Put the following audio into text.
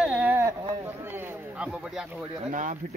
ନା।